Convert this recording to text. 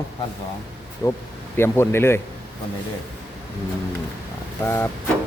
1,200 จบเตรียมพ่นได้เลย คนได้เลย ปั๊บ